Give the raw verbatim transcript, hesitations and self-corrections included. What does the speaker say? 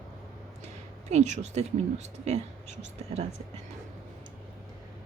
pięć szóstych minus dwie szóste razy n.